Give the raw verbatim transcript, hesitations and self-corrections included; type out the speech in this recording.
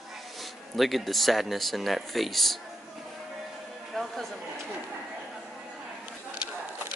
Look at the sadness in that face. All because of my poop.